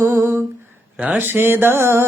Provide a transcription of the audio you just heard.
Rasheda.